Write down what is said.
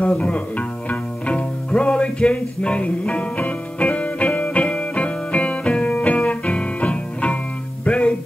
Mountain, crawling king snake. Baby.